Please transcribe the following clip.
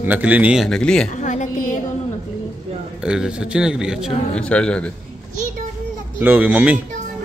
नकली नहीं है, नकली है? हाँ नकली है, दोनों नकली है। सच्ची नकली है? अच्छा साइड रख दे। लो भी मम्मी।